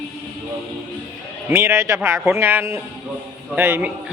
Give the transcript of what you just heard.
มีอะไรจะฝากผลงาน เอ้ย